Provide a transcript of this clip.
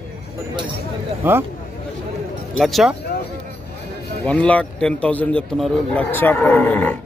1,10,000 చెప్తున్నారు, 1,10,000.